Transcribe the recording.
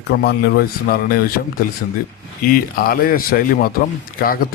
కార్యక్రమాలు నిర్వహిస్తున్నారనే విషయం తెలిసింది. ఈ ఆలయ శైలి మాత్రం కాకతీయ.